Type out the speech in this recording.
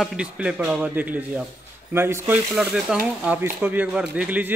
Display पड़ा हुआ देख लीजिए आप। मैं इसको भी पलट देता हूँ, आप इसको भी एक बार देख लीजिए।